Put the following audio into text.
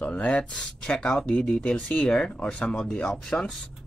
So let's check out the details here or some of the options.